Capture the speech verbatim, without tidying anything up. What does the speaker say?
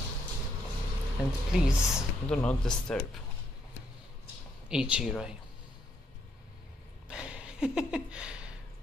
And please do not disturb. Ichiro.